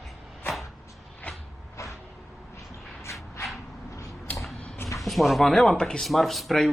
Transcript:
Posmarowany. Ja mam taki smar w sprayu.